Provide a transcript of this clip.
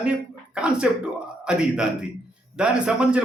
Concept అది. దానికి సంబంధించిన.